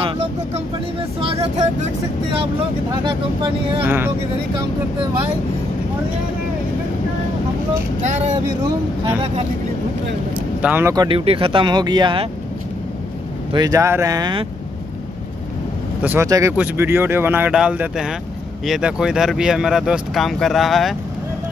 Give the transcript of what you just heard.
आप लोग को कंपनी में स्वागत है। देख सकते हैं आप लोग, धागा कंपनी है, हम लोग इधर ही काम करते हैं भाई। और यार इधर का हम लोग जा रहे हैं अभी रूम खाना खाने के लिए, भूख रहे हैं। तो हम लोग का ड्यूटी ख़त्म हो गया है, तो ये जा रहे हैं। तो सोचा कि कुछ वीडियो वीडियो बना के डाल देते हैं। ये देखो इधर भी है, मेरा दोस्त काम कर रहा है।